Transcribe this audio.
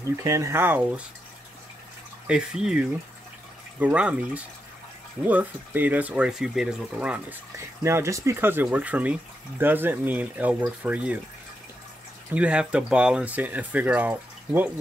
You can house a few gouramis with bettas or a few bettas with gouramis. Now, just because it works for me doesn't mean it'll work for you. You have to balance it and figure out what